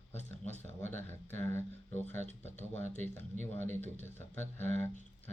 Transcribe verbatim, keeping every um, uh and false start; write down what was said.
วสังวสาวราหกาโลคาจุปัตถวาเตสังนิวาเรตุจะสัพพทา